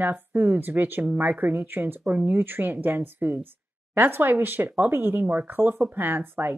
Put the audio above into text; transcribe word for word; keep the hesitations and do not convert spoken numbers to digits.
Enough foods rich in micronutrients or nutrient-dense foods. That's why we should all be eating more colorful plants like